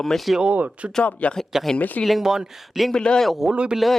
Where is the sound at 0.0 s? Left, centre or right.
Centre.